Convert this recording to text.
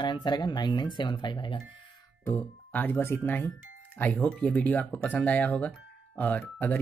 Answer आएगा 9975 आएगा। तो आज बस इतना ही। I hope ये वीडियो आपको पसंद आया होगा, और अगर